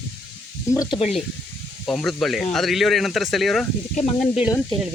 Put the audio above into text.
ಅಮೃತ ಬಳ್ಳಿ. ಅಮೃತ ಬಳ್ಳಿ. ಆದ್ರೆ ಇಲ್ಲಿಯವರು ಏನಂತಾರೆ ಸ್ಥಳೀಯರು? ಇದಕ್ಕೆ ಮಂಗನ ಬೀಳು ಅಂತ ಹೇಳಿ.